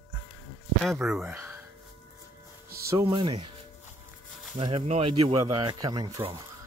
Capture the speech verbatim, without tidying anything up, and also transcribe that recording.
Everywhere. So many. And I have no idea where they are coming from.